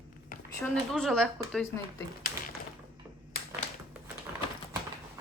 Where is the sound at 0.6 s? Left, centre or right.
Centre.